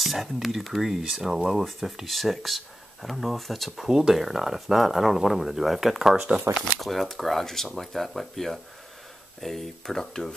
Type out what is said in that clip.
70 degrees and a low of 56. I don't know if that's a pool day or not. If not, I don't know what I'm going to do. I've got car stuff. I can clean out the garage or something like that. Might be a productive.